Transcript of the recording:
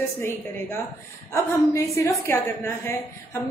नहीं करेगा। अब हमने सिर्फ क्या करना है, हम।